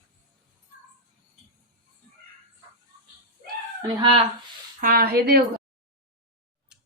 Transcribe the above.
आणि हा हा आहे देवघर.